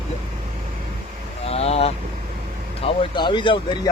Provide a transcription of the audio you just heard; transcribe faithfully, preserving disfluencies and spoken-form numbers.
હા, ખાવો હોય તો આવી જાવ દરિયા.